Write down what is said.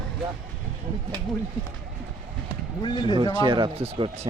ঘুরছে আর আফসোস করছে।